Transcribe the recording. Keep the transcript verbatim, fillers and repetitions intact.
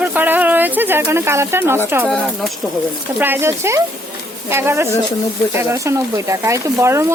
করা রয়েছে, যার কারণে কালারটা নষ্ট হবে না। নষ্ট হবে না। তো প্রাইস হচ্ছে এগারোশো এগারোশো নব্বই টাকা। এগারোশো নব্বই টাকা। একটু বড়।